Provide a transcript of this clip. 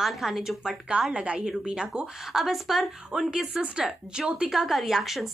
खान ने जो फटकार लगाई है रुबीना को, अब इस पर उनकी सिस्टर ज्योतिका का रिएक्शन।